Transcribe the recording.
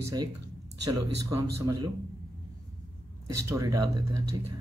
एक, चलो इसको हम समझ लो स्टोरी डाल देते हैं, ठीक है।